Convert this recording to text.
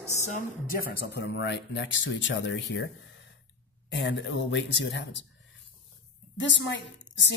Some difference. I'll put them right next to each other here, and we'll wait and see what happens. This might seem